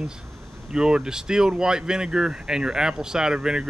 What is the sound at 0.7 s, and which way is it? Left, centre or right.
Speech, centre.